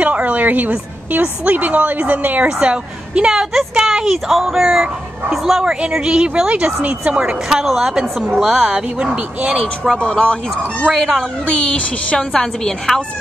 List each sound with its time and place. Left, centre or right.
0.0 s a sound: right
1.2 s a woman's voice: right
2.4 s a woman's voice: right
7.4 s a woman's voice: centre
8.7 s a woman's voice: centre
9.9 s speech: left
10.9 s speech: centre
11.4 s speech: left
12.2 s a woman's voice: centre